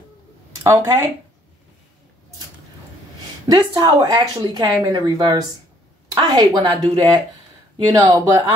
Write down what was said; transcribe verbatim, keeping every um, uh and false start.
Okay? This tower actually came in the reverse. I hate when I do that, you know, but